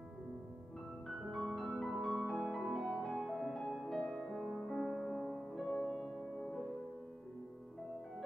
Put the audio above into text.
(no speech)